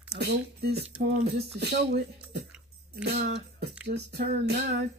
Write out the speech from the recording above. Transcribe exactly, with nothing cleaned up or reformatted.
I wrote this poem just to show it. And I just turned nine.